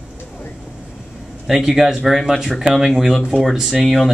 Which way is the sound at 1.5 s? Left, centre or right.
Centre.